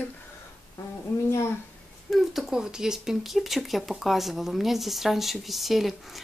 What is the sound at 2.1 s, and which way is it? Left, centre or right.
Speech, centre.